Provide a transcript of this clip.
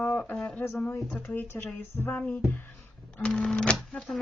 Rezonuje, co czujecie, że jest z Wami. Natomiast